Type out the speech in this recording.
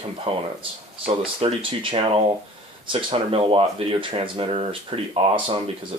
Components. So this 32 channel 600 milliwatt video transmitter is pretty awesome because it